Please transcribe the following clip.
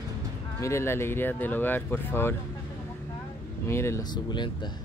Miren la alegría del hogar, por favor. Miren las suculentas.